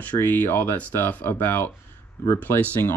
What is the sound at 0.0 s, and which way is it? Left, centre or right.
Speech, left.